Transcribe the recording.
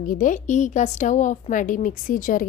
ಆಗಿದೆ. ಈಗ stove off ಮಾಡಿ ಮಿಕ್ಸಿ ಜಾರ್ಗೆ.